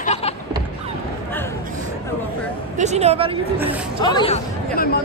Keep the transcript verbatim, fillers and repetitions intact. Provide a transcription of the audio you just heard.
I love her. Does she know about a YouTube channel? Oh yeah. Yeah. My mom.